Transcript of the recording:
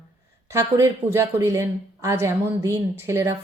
ঠাকুরের পূজা করিলেন। আজ এমন দিন, ছেলেরা।